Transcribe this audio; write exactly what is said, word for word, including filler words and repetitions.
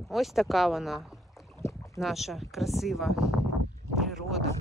Ось така вона, наша красива природа.